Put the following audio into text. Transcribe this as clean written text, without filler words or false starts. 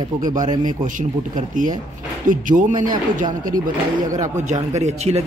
के बारे में क्वेश्चन पुट करती है। तो जो मैंने आपको जानकारी बताई, अगर आपको जानकारी अच्छी लगी।